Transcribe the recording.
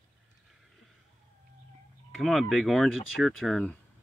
Come on, Big Orange, it's your turn.